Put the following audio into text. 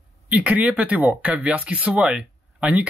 И крепят его к обвязке свай, а не к